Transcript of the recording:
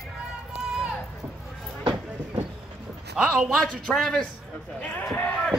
Uh-oh, watch it, Travis. Okay.